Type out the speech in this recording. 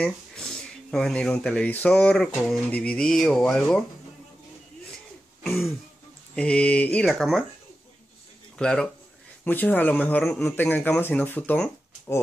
Va a venir un televisor con un DVD o algo. Y la cama, claro. Muchos a lo mejor no tengan cama sino futón.